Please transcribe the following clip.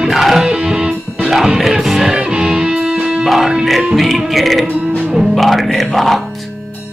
Na, Lammerse, Barne Pike, Barne Wacht.